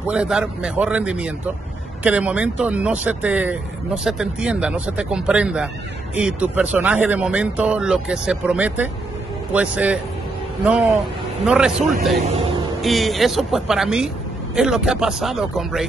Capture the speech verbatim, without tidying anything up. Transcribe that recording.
Puedes dar mejor rendimiento, que de momento no se te, no se te entienda, no se te comprenda, y tu personaje de momento lo que se promete, pues eh, no, no resulte. Y eso pues para mí es lo que ha pasado con Rey.